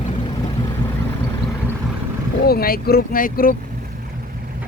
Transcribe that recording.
โอ้ไงกรุบไงกรุบ